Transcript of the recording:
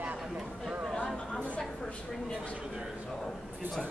But I'm a sucker for a string mixer. It's a